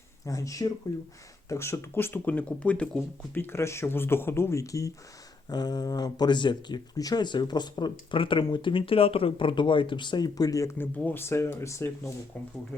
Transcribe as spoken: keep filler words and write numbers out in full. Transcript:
ганчіркою. Так що таку штуку не купуйте, купіть краще воздуходув, який е, по розетці включається, ви просто притримуєте вентилятор, продуваєте все, і пилі як не було, все, все як нове комп виглядає.